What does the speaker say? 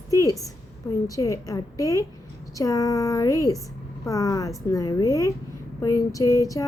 30, पंचे आठे 40, 5 नव्वे 45.